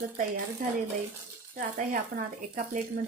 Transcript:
तयार झालेलं आहे. तर आता हे आपण आता एका प्लेटमध्ये.